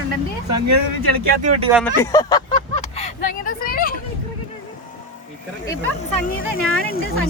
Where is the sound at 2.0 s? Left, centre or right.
Centre.